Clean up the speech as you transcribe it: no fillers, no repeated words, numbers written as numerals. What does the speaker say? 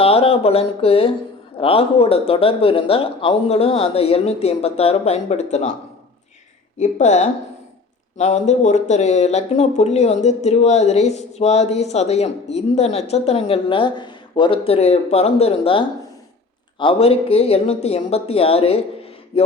தாராபலனுக்கு ராகுவோட தொடர்பு இருந்தால் அவங்களும் அந்த 786 பயன்படுத்தலாம். இப்போ நான் வந்து ஒருத்தர் லக்ன புள்ளி வந்து திருவாதிரை, சுவாதி, சதயம் இந்த நட்சத்திரங்களில் ஒருத்தர் பிறந்திருந்தால் அவருக்கு 786.